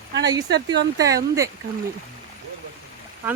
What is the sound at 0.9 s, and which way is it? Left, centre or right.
Speech, centre.